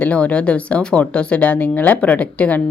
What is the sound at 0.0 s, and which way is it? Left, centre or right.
A woman's voice, left.